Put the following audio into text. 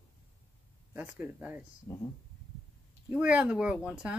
That's good advice. Mm-hmm. You were out in the world one time.